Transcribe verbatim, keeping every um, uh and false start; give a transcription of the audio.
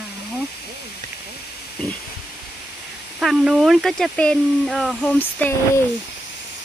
ว ฝั่งนู้นก็จะเป็นโฮมสเตย์